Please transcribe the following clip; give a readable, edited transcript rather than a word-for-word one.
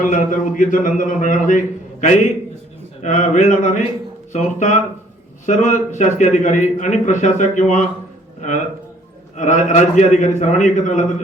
तर उदगीरचं नंदनवन होण्यामध्ये काही वेळ लागणार नाही. संस्था, सर्व शासकीय अधिकारी आणि प्रशासक किंवा राजकीय अधिकारी सर्वांनी एकत्र आला तर.